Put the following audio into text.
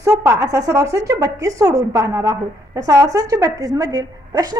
सोपा असा सराव संच 32 सोडवून पाहणार आहोत. तर सराव संच 32 मधील प्रश्न.